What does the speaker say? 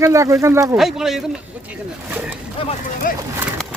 এখানে রাখো, এখানে রাখো। এই।